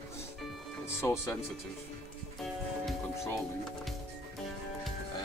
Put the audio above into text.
It's so sensitive in controlling.